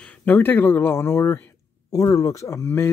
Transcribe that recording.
Now we take a look at Law and Order. Order looks amazing.